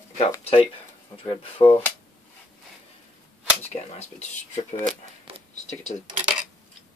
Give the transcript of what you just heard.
Cut up tape, which we had before. Just get a nice bit strip of it, stick it to the